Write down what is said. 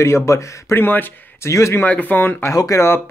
Video, but pretty much it's a USB microphone. I hook it up.